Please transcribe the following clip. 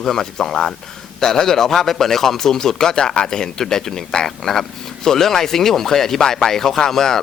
เพิ่มมา 12 ล้าน แต่ถ้าเกิดเอาภาพไปเปิดในคอมซูมสุดก็จะอาจจะเห็นจุดใดจุดหนึ่งแตกนะครับ ส่วนเรื่อง iSync ที่ผมเคยอธิบายไปคร่าวๆเมื่อ